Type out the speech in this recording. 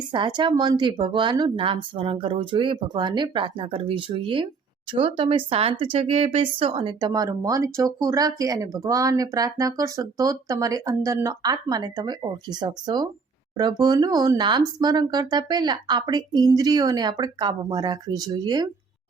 સાચા મનથી ભગવાનનું નામ સ્મરણ કરવું જોઈએ, ભગવાનને પ્રાર્થના કરવી જોઈએ. જો તમે શાંત જગ્યાએ બેસશો અને તમારું મન ચોખ્ખું રાખી અને ભગવાનને પ્રાર્થના કરશો તો જ તમારી અંદરનો આત્માને તમે ઓળખી શકશો. પ્રભુનું નામ સ્મરણ કરતા પહેલાં આપણી ઇન્દ્રિયોને આપણે કાબૂમાં રાખવી જોઈએ.